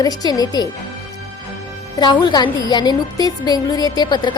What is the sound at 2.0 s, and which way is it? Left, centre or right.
A woman's voice, centre.